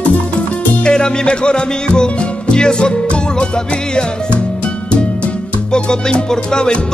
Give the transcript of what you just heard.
Era mi mejor amigo y eso tú lo sabías. Poco te importaba.